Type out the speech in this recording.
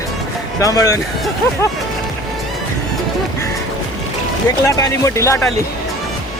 सांभाळून. एक लाट आली, मोठी लाट आली.